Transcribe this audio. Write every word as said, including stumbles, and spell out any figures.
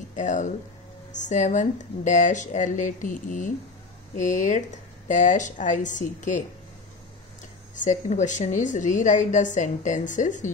L, seventh dash L A T E, eighth dash I C K. Second question is rewrite the sentences.